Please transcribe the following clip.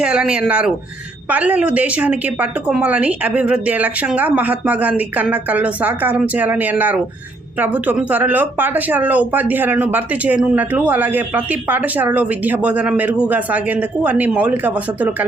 చేయాలని అన్నారు. పల్లెలు దేశానికి పట్టుకొమ్మలని, అభివృద్ధి లక్ష్యంగా మహాత్మా గాంధీ కన్న కలలు సాకారం చేయాలని అన్నారు. ప్రభుత్వం త్వరలో పాఠశాలలో ఉపాధ్యాయులను భర్తీ చేయనున్నట్లు, అలాగే ప్రతి పాఠశాలలో విద్యాబోధన మెరుగుగా సాగేందుకు అన్ని మౌలిక వసతులు.